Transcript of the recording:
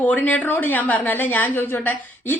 കോർഡിനേറ്ററോട് ഞാൻ പറഞ്ഞല്ലേ, ഞാൻ ചോദിച്ചോട്ടെ, ഈ